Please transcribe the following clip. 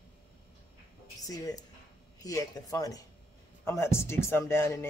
See that? He acting funny. I'm gonna have to stick something down in there.